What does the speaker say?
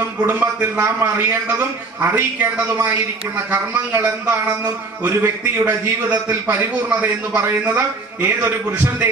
കുടുംബത്തിൽ നാം അറിയേണ്ടതും അറിയിക്കേണ്ടതുമായിരിക്കുന്ന കർമ്മങ്ങൾ എന്താണെന്നും ഒരു വ്യക്തിയുടെ ജീവിതത്തിൽ പരിപൂർണത എന്ന് പറയുന്നത് ഏതൊരു പുരുഷന്റെ.